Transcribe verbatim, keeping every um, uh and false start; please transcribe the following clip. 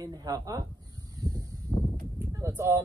Inhale up. Let's all.